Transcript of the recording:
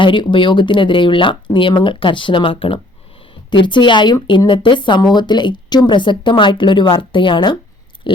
ലഹരി ഉപയോഗത്തിനെതിരെയുള്ള നിയമങ്ങൾ കർശനമാക്കണം. തീർച്ചയായും ഇന്നത്തെ സമൂഹത്തിലെ ഏറ്റവും പ്രസക്തമായിട്ടുള്ളൊരു വാർത്തയാണ്.